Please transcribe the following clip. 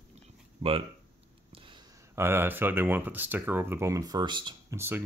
But I feel like they want to put the sticker over the Bowman First insignia.